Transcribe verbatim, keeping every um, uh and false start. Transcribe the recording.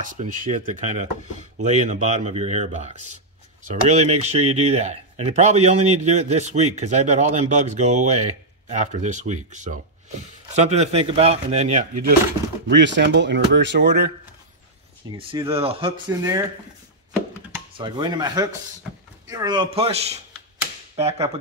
And shit that kind of lay in the bottom of your airbox. So really make sure you do that. And you probably only need to do it this week, because I bet all them bugs go away after this week. So something to think about. And then, yeah, you just reassemble in reverse order. You can see the little hooks in there. So I go into my hooks, give her a little push, back up.